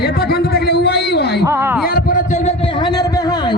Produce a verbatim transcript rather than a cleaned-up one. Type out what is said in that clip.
এতক্ষণ তো দেখলে উয়াই ওয়াই, এর পরে চলবে বেহানের বেহাই।